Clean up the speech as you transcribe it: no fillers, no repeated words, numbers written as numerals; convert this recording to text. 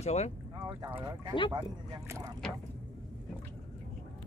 Sao bán? Ôi trời ơi, cá bệnh dân làm.